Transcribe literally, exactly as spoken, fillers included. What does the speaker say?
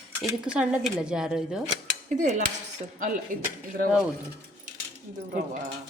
ಇದಕ್ಕೂ ಸಣ್ಣದಿಲ್ಲ ಜಾರು ಇದು. ಇದೇ ಲಾಸ್ಟ್ ಸರ್. ಅಲ್ಲ, ಇದು ಇದು ರವ. ಹೌದು. ಇದು ರವ.